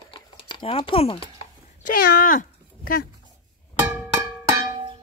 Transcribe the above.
然后碰碰，这样啊，看。